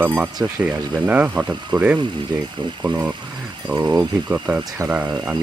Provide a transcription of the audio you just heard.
মাছ চাষে আসবে না হঠাৎ করে, যে কোনো অভিজ্ঞতা ছাড়া আমি।